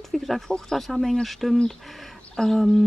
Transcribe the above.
Wie gesagt, Fruchtwassermenge stimmt.